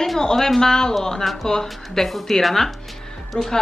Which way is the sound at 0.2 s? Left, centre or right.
Centre.